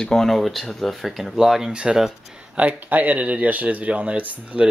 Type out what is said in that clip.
Going over to the freaking vlogging setup. I edited yesterday's video on there. It's literally